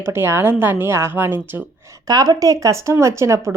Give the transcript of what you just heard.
రేపటి ఆనందాన్ని ఆహ్వానించు. కాబట్టే కష్టం వచ్చినప్పుడు.